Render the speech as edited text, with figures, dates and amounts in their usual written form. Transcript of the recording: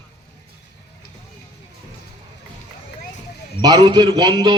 বারুদের গন্ধ।